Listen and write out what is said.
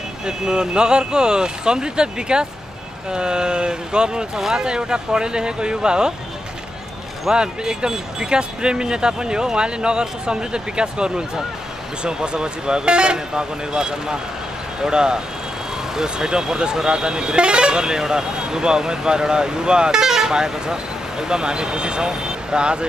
नगरको समृद्ध विकास गर्नुहुन्छ। उहाँ चाहिँ एउटा पढे लेखेको युवा हो, उहाँ एकदम विकास प्रेमी नेता पनि हो। उहाँले नगरको समृद्ध विकास गर्नुहुन्छ। 20औं वर्षपछि भएको स्थानीय तहको निर्वाचनमा एउटा यो छैटौँ प्रदेशको राजधानी वीरेन्द्रनगरले एउटा युवा उम्मेदवार, एउटा युवा पाएको छ। एकदम हामी खुसी छौँ र आज।